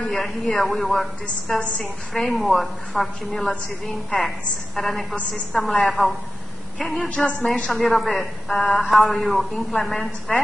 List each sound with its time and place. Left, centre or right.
0.0 s a woman's voice: centre